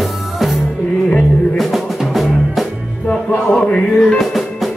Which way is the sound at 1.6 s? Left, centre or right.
Centre.